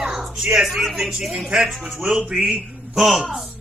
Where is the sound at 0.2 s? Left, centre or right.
Centre.